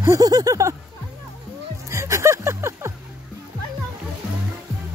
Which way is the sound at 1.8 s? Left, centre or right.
Right.